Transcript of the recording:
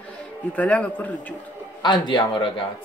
Italiano correggiuto. Andiamo ragazzi.